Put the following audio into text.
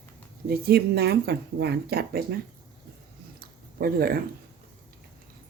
เดี๋ยวชิมน้ำก่อน หวานจัดไปไหม พอเดือดแล้ว